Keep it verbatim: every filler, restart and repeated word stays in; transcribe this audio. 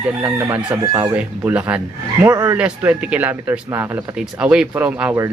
Diyan lang naman sa Bocaue, Bulacan. More or less twenty kilometers, mga kalapatids, away from our